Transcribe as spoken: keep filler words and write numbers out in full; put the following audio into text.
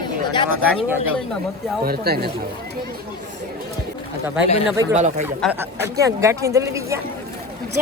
અને આમાં ગાંઠિયા જો. ભરતાય નથી. આ તો ભાઈ બંને પકડો. ખાઈ જાઓ. આ- આ- આ ક્યાં ગાંઠિયા જલેબી ક્યાં?